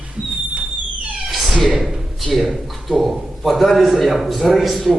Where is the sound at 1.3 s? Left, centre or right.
Centre.